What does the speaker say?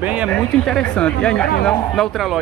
É muito interessante. E aí, não, na outra loja.